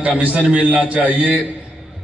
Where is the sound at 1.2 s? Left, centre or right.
Left.